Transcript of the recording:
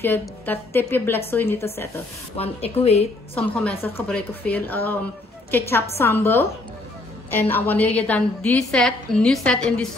Je dat tipje bleksel niet te zetten. Want ik weet, sommige mensen gebruiken veel ketchup sambal. En wanneer je dan die zet, nu zet in die